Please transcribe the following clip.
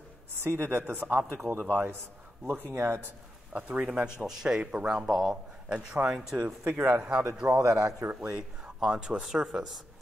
seated at this optical device looking at a three-dimensional shape, a round ball, and trying to figure out how to draw that accurately onto a surface.